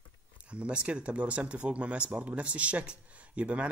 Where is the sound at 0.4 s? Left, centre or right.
Centre.